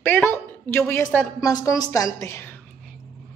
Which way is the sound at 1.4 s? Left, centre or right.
Left.